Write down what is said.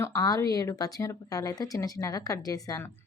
6-7 పచ్చిమిరపకాయలు అయితే చిన్న చిన్నగా కట్ చేశాను.